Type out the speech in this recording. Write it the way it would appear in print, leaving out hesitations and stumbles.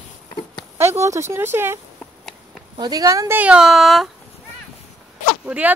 아이고, 조심조심. 어디 가는데요? 우리.